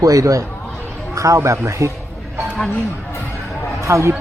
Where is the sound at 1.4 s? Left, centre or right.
Right.